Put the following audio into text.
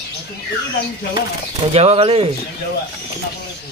Ini yang Jawa, Mas. Yang Jawa kali. Yang Jawa 50.000.